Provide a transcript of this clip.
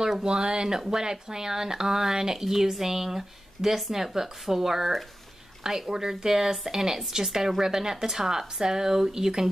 One, what I plan on using this notebook for. I ordered this and it's just got a ribbon at the top so you can